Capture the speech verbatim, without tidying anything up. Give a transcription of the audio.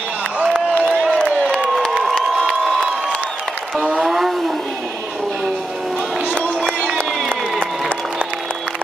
Su Willy!